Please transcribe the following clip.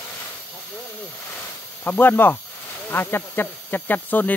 ຜັກບວນບໍ່? ຈັດໂຊນ